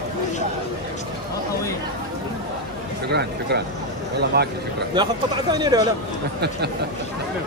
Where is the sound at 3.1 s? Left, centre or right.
Right.